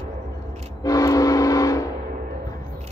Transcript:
(no speech)